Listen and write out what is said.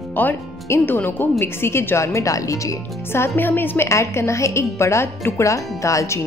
और इन दोनों को मिक्सी के जार में डाल लीजिए। साथ में हमें इसमें ऐड करना है एक बड़ा टुकड़ा दालचीनी।